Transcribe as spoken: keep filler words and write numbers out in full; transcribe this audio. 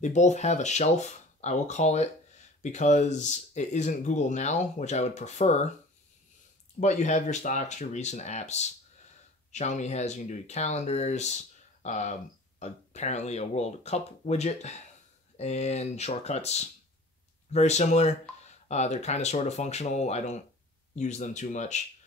They both have a shelf, I will call it, because it isn't Google Now, which I would prefer. But you have your stocks, your recent apps. Xiaomi has, you can do your calendars, um, apparently a World Cup widget, and shortcuts. Very similar. Uh, they're kind of sort of functional. I don't use them too much.